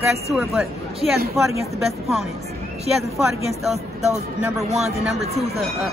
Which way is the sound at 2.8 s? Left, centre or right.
Centre.